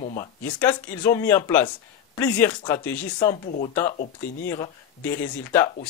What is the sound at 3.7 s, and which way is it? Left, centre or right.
Speech, centre.